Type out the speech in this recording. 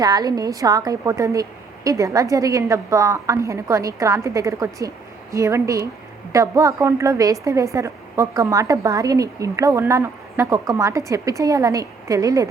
Shalini shock అయిపోతుంది. ఇది ఎలా జరిగిందబ్బా అని అనుకొని క్రాంతి దగ్గరకు వచ్చి, ఏవండి డబ్బు అకౌంట్లో వేస్తే వేశారు, ఒక్క మాట భార్యని ఇంట్లో ఉన్నాను, నాకు ఒక్క మాట చెప్పి చేయాలని తెలియలేదు.